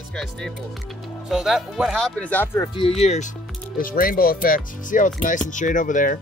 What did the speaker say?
This guy's staples. So that what happened is after a few years, this rainbow effect, see how it's nice and straight over there?